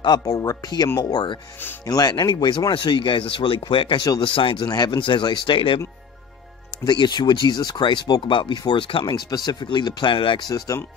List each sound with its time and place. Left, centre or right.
0.0 s speech: left
1.9 s speech: left
4.2 s speech: left
4.6 s speech: left
6.8 s speech: left